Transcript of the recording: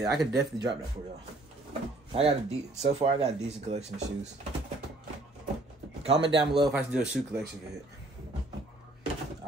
I could definitely drop that for y'all. So far I got a decent collection of shoes. Comment down below if I should do a shoe collection vid.